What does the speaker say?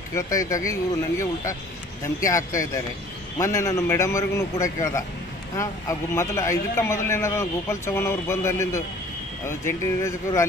ಕೇಳ್ತಾ ಇದ್ದಾಗ ಇವರು ನನಗೆ ಉಲ್ಟಾ ಧಮಕಿ ಹಾಕ್ತಾ ಇದ್ದಾರೆ. ಮೊನ್ನೆ ನಾನು ಮೇಡಮ್ ಅವ್ರಿಗೂ ಕೂಡ ಕೇಳ್ದೆ. ಮೊದಲು ಇದಕ್ಕೆ ಮೊದಲು ಏನಾದ ಗೋಪಾಲ್ ಚೌಹಾಣ್ ಅವರು ಬಂದು ಅಲ್ಲಿಂದ ಜಂಟಿ ನಿರ್ದೇಶಕರು.